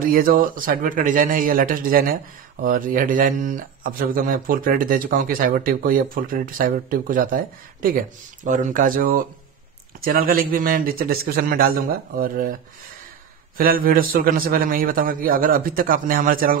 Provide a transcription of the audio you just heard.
ये जो सर्टिफिकेट का डिजाइन है ये लेटेस्ट डिजाइन है और यह डिजाइन आप सभी को मैं फुल क्रेडिट दे चुका हूँ कि साइबर ट्यूब को, ये full credit cyber tube को जाता है, ठीक है। और उनका जो चैनल का लिंक भी मैं नीचे डिस्क्रिप्शन में डाल दूंगा। और फिलहाल वीडियो शुरू करने से पहले मैं यही बताऊंगा कि अगर अभी तक आपने हमारे चैनल